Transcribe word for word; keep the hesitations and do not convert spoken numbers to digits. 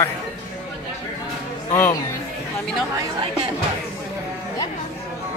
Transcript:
Um. Let me know how you like it. Yeah.